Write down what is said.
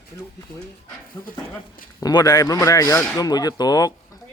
มันบ่ได้ มันบ่ได้ เดี๋ยวโยมหลุยจะตก